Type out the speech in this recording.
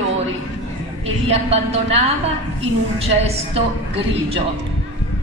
E li abbandonava in un cesto grigio.